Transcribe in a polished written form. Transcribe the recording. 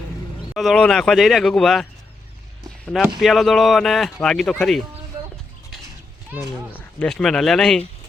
દોડો નાખવા જઈ રહ્યા ગગુભા અને આ પેલો દોડો અને વાગી તો ખરી. ના ના ના, બેટ્સમેન હલ્યા નહીં.